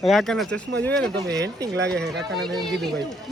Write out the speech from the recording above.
કાકાના ચશ્મા જોઈએ ને તમે, એન્ટિંગ લાગે છે કાકાને. મેં એમ કીધું ભાઈ.